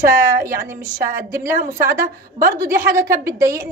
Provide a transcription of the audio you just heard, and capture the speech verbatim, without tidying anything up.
يعني مش هقدم لها مساعدة. برضو دي حاجة كانت بتضايقني.